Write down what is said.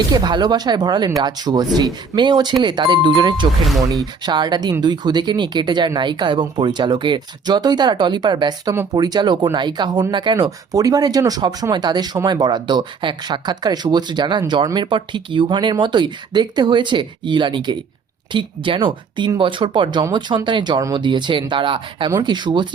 একে ভালোবাসায় ভরালেন রাজ শুভশ্রী। মেয়ে ও ছেলে তাদের দুজনের চোখের মণি। সারাটা দিন দুই খুদেকে নিয়ে কেটে যায় নায়িকা এবং পরিচালকের। যতই তারা টলিপাড়ার ব্যস্ততম পরিচালক ও নায়িকা হন না কেন, পরিবারের জন্য সবসময় তাদের সময় বরাদ্দ। এক সাক্ষাৎকারে শুভশ্রী জানান, জন্মের পর ঠিক ইউভানের মতোই দেখতে হয়েছে ইলানিকে, ঠিক যেন 3 বছর পর যমজ সন্তানের জন্ম দিয়েছেন তারা। এমনকি শুভশ্রী।